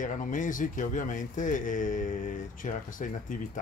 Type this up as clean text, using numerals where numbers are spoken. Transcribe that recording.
Erano mesi che ovviamente c'era questa inattività.